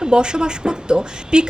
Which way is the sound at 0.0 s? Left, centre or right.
Right.